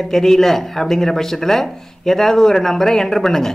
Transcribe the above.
தெரியல அப்படிங்கிற பட்சத்தில் ஏதாவது ஒரு நம்பரை என்டர் பண்ணுங்கள்.